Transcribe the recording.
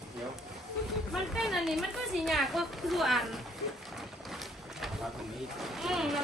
มันเป็นอันนี้มันก็สิยากกว่าคืออัน ครับตรงนี้ อืม